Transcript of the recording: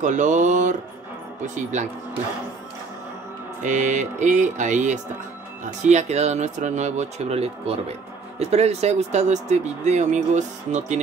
Color, pues sí, blanco. Y ahí está. Así ha quedado nuestro nuevo Chevrolet Corvette. Espero les haya gustado este video, amigos. No tiene